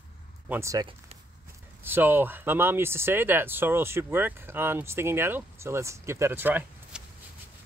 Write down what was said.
One sec. So my mom used to say that sorrel should work on stinging nettle, so let's give that a try.